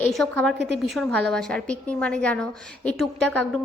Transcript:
এইসব খাবার খেতে ভীষণ ভালোবাসে। আর পিকনিক মানে জানো, এই টুকটাক একদম।